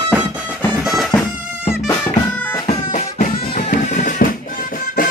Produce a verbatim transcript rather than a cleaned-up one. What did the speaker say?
(no speech)